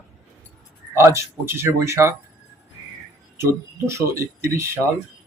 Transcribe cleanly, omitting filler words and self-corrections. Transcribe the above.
আজ 25শে বৈশাখ 1431 সাল।